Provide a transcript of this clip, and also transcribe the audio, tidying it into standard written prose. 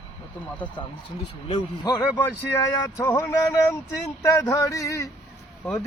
তো মাথা চান্দি চুন্দি শুলে উঠি। ঘরে বসিয়া আছো নানান চিন্তা ধরি।